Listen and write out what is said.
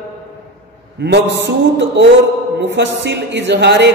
मबसूत और मुफस्सिल इजहार।